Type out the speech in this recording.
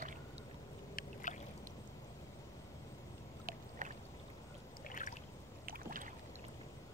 (no speech)